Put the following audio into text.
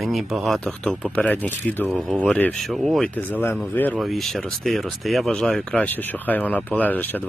Мені багато хто в попередніх відео говорив, що ой, ти зелену вирвав і ще рости і рости. Я вважаю краще, що хай вона полеже ще.